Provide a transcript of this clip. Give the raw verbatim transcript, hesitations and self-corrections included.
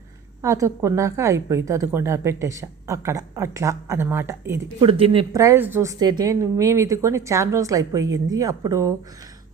అతుక్కున్నాక అయిపోయింది. అదిగోండి, పెట్టేసా అక్కడ అట్లా అన్నమాట ఇది. ఇప్పుడు దీని ప్రైస్ చూస్తే నేను మేము ఇది కొని చాలా రోజులు అయిపోయింది. అప్పుడు.